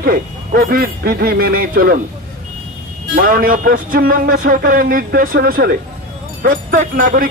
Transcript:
Covid বিধি মেনে চলুন। মাননীয় পশ্চিমবঙ্গ সরকারের নির্দেশ অনুসারে প্রত্যেক নাগরিক।